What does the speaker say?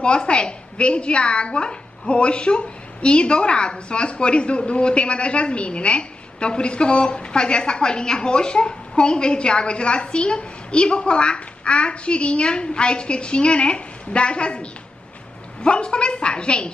Proposta é verde água, roxo e dourado. São as cores do tema da Jasmine, né? Então, por isso que eu vou fazer essa colinha roxa com verde água de lacinho e vou colar a tirinha, a etiquetinha, né, da Jasmine. Vamos começar, gente.